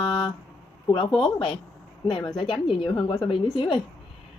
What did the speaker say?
Cù Lao Phố các bạn. Cái này mình sẽ chấm nhiều nhiều hơn wasabi tí xíu đi.